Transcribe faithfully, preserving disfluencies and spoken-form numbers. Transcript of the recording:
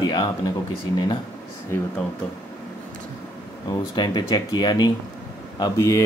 दिया अपने को किसी ने ना, सही बताऊँ तो उस टाइम पे चेक किया नहीं। अब ये।